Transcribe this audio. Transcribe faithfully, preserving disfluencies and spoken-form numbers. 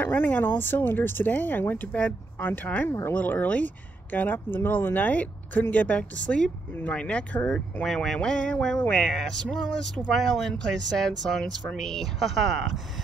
Not running on all cylinders today. I went to bed on time or a little early, got up in the middle of the night, couldn't get back to sleep, my neck hurt. Wah, wah, wah, wah, wah, wah. Smallest violin plays sad songs for me. Ha ha.